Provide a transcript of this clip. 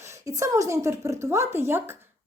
І це можна інтерпретувати як